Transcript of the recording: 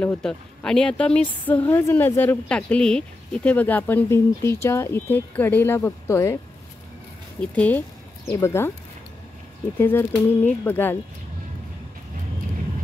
होतं. आणि आता मी सहज नजर टाकली, इथे बघा आपण भिंतीच्या इथे कडेला बघतोय, इथे हे बघा, इथे जर तुम्ही नीट बघाल.